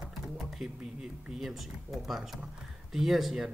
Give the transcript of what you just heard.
OKP BMC workbench မှာ DESC က။